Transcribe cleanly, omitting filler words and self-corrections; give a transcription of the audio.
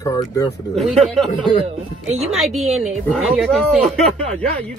Car, definitely. We definitely will. And you might be in it if we have your consent. Yeah, you.